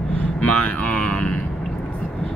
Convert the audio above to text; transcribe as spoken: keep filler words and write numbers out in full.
My um.